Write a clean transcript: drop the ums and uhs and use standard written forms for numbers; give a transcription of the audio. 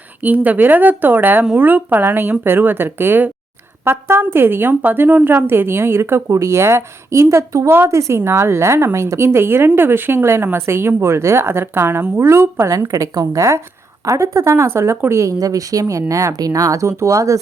இந்த விரதத்தோட முழு பலனையும் பெறுவதற்கு 10ஆம் தேதியும் 11ஆம் தேதியும் இருக்கக்கூடிய இந்த துவாதசி நாளில் நம்ம இந்த இரண்டு விஷயங்களை நம்ம செய்யும் பொழுது அதற்கான முழு பலன் கிடைக்குங்க. அடுத்ததான் நான் சொல்லக்கூடிய இந்த விஷயம் என்ன அப்படின்னா, அதுவும் துவாதசி.